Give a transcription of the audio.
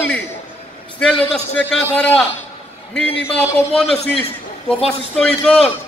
Στέλνοντας ξεκάθαρα μήνυμα απομόνωσης των φασιστοειδών.